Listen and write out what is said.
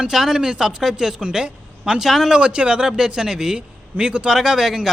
మన ఛానల్ మీరు సబ్స్క్రైబ్ చేసుకుంటే మన ఛానల్లో వచ్చే వెదర్ అప్డేట్స్ అనేవి మీకు త్వరగా వేగంగా.